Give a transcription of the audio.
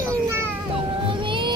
Mommy.